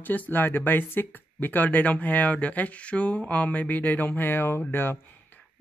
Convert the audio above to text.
Just like the basic, because they don't have the extra, or maybe they don't have the.